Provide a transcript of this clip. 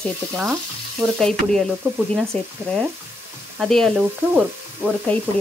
சேர்த்துக்கலாம். ஒரு கைப்பிடி அளவுக்கு புதினா சேர்த்துக்கிறேன். அதே அளவுக்கு ஒரு கைப்பிடி.